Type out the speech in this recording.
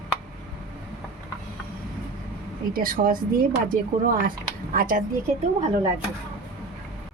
এটা সস দিয়ে বা যে কোনো আচার দিয়ে খেতেও ভালো লাগে।